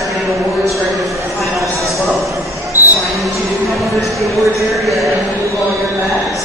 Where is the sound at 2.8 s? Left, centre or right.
Right.